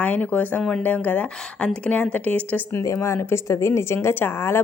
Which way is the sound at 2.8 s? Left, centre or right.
Left.